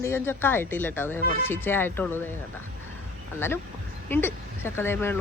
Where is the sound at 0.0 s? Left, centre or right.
Centre.